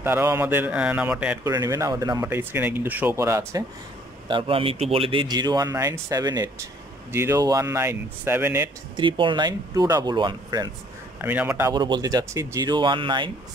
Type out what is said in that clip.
তারাও আমাদের নাম্বারটা অ্যাড করে নেবেন। আমাদের নাম্বারটা স্ক্রিনে কিন্তু শো করা আছে। তারপর আমি একটু বলে দিই, 01978 01978999211। ফ্রেন্ডস, আমি নাম্বারটা আবারও বলতে চাচ্ছি, 019।